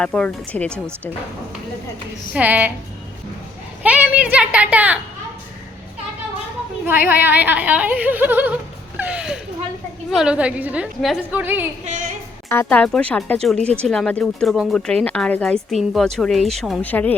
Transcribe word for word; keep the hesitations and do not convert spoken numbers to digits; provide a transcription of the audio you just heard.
তারপর ছেড়েছে হোস্টেল। হ্যাঁ হ্যাঁ মির্জা, টাটা। ভাই ভাই, আয় আয় আয়, ভালো থাকিস রে, মেসেজ করবি। আর তারপর সাতটা চল্লিশে ছিল আমাদের উত্তরবঙ্গ ট্রেন। আর গাইস, তিন বছরে এই সংসারে।